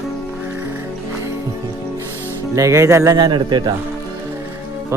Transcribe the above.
Luggage എല്ലാം ഞാൻ എടുത്തേട്ടാ.